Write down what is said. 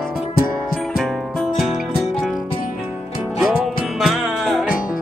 You're mine.